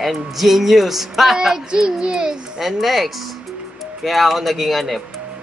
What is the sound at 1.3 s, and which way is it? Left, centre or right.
A child's voice, centre.